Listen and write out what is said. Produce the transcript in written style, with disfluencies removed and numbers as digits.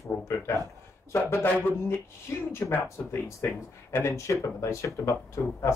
Were all burnt out. So, but they would knit huge amounts of these things and then ship them, and they shipped them up to our